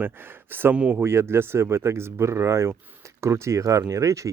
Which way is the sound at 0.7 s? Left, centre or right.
Centre.